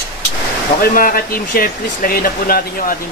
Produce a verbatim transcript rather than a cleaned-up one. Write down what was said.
Okay mga ka-Team Chef Chris, lagay na po natin yung ating